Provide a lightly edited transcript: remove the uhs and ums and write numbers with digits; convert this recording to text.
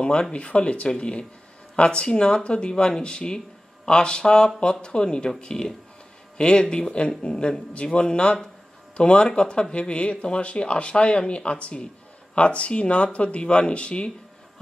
তোমার বিফলে চলিয়ে, আছি নাথ দিবানিশি আশা পথ নিরখিয়ে। হে জীবননাথ, তোমার কথা ভেবে তোমার সেই আশায় আমি আছি, আছি নাথ দিবানিশি।